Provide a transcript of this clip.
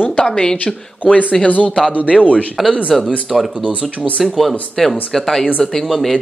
Juntamente com esse resultado de hoje. Analisando o histórico dos últimos 5 anos, temos que a Taesa tem uma média